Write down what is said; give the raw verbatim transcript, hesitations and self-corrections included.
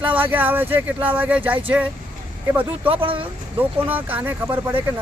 કેટલા વાગે આવે છે, કેટલા વાગે જાય છે, એ બધું તો પણ લોકોના કાને ખબર પડે કે.